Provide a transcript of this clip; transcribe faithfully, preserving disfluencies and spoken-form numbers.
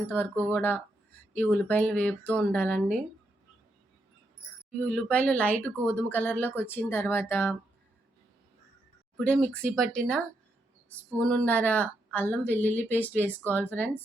అంతవరకు కూడా ఈ ఉల్లిపాయలు వేపుతూ ఉండాలండి. ఈ ఉల్లిపాయలు లైట్ గోధుమ కలర్లోకి వచ్చిన తర్వాత ఇప్పుడే మిక్సీ పట్టిన స్పూనున్నర అల్లం వెల్లుల్లి పేస్ట్ వేసుకోవాలి ఫ్రెండ్స్.